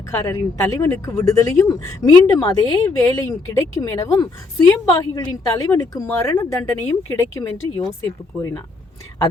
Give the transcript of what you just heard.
காரரின் தலைவனுக்கு விடுதலையும் மீண்டும் அதே வேலையும் கிடைக்கும் எனவும் சுயம்பாகிகளின் தலைவனுக்கு மரண தண்டனையும் கிடைக்கும் என்று யோசேப்பு கூறினான்.